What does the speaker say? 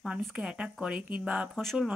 মানুষকে অ্যাটাক করে কিংবা ফসল।